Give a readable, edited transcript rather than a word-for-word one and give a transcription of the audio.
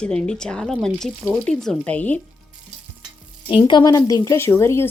మంచిదండి, చాలా మంచి ప్రోటీన్స్ ఉంటాయి. ఇంకా మనం దీంట్లో షుగర్ యూస్